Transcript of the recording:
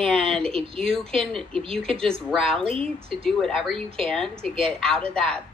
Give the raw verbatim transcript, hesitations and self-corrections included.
And if you can, if you could just rally to do whatever you can to get out of that.